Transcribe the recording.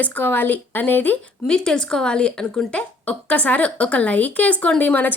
చేసుకోవాలి అనేది మీరు తెలుసుకోవాలి అనుకుంటే ఒక్కసారి ఒక లైక్ వేసుకోండి మన.